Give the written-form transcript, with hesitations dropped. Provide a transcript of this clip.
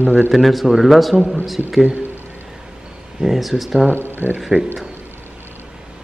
A detener sobre el lazo, así que eso está perfecto.